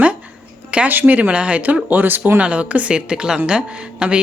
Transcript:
காஷ்மீரி மிளகாய்த்தூள் 1 ஸ்பூன் அளவுக்கு சேர்த்துக்கலாங்க. நம்ம.